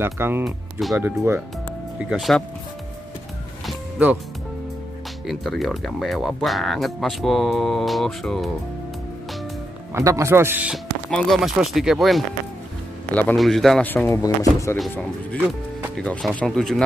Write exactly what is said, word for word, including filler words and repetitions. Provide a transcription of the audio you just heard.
Belakang juga ada dua, tiga sub. Tuh, interiornya mewah banget Mas Bos. Oh. Mantap Mas Bos. Monggo Mas Bos dikepoin. delapan puluh juta langsung hubungi Mas Bos dari nol enam tujuh tiga nol nol tujuh enam.